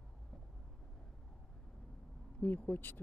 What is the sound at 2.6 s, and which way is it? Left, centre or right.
Speech, left.